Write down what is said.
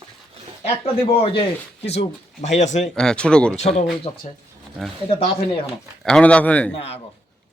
একটা দিব, ওই যে কিছু ভাই আছে। হ্যাঁ, ছোট গরু। ছোট গরু চাচ্ছে। এটা দাঁত হয়নি এখনো। এখনো দাঁত হয়নি? না, আগর।